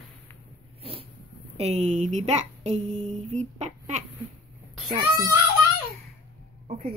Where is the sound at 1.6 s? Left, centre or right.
Right.